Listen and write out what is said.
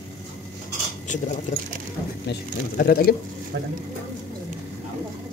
شد بقى العود كده. ماشي. هات right angle.